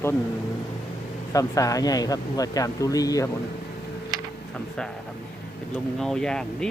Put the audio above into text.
ต้น ซำสาใหญ่ครับ หรือว่าจามจุรีครับผม ซำสาครับ เป็นร่มเงาอย่างดี